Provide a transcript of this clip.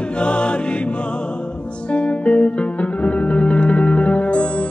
Lágrimas.